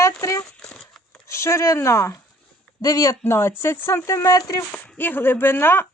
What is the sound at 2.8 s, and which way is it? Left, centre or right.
Speech, left.